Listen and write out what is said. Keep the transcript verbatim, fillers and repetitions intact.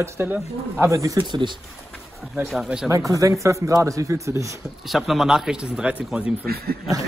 Stelle. Aber wie fühlst du dich? Welcher, welcher? Mein Cousin zwölften Grades, wie fühlst du dich? Ich habe nochmal nachgerechnet, das sind dreizehn Komma sieben fünf.